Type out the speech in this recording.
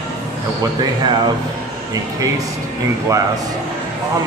At what they have encased in glass on